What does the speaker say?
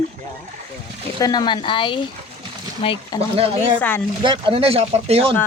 Ito naman ay may anong kulisan. Ano na siya, partihon.